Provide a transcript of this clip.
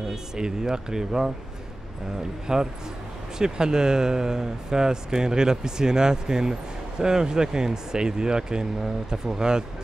السعيديه قريبه، البحر ماشي بحال فاس، كاين غير la piscine ات، كاين وجده، كاين السعيديه، كاين تافوغالت.